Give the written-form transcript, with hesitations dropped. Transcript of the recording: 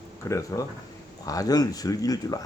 그래서 과정을 즐길 줄.